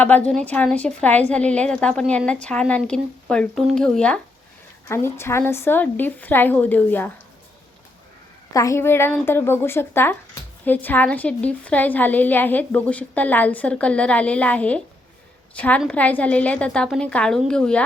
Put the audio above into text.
बाजूने छान असे फ्राय झालेले आहेत. आता आपण यांना छान आणखीन पलटून घेऊया आणि छान असं डीप फ्राय होऊ देऊया. काही वेळानंतर बघू शकता, हे छान असे डीप फ्राय झालेले आहेत. बघू शकता, लालसर कलर आलेला आहे, छान फ्राय झालेले आहेत. आता आपण हे काढून घेऊया.